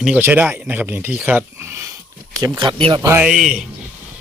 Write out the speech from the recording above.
นี่ก็ใช้ได้นะครับอย่างที่คาด เข็มขัดนิรภัย